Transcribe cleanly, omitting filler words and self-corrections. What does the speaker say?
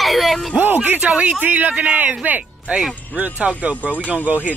Whoa, get your ET looking ass back. Hey, real talk though, bro. We gonna go hit.